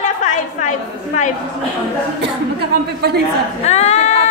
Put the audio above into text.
5, 5, 5. Magkakampi pala yung sa Ah!